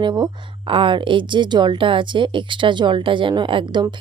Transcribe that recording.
নেব। আর এই যে জলটা আছে, এক্সট্রা জলটা যেন একদম।